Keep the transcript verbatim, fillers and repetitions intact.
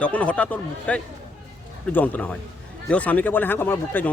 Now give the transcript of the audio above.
তখন হঠাৎ ওর বুকটায় একটু যন্ত্রণা হয়। যে ওর স্বামীকে বলে, হ্যাঁ, আমার বুকটায়।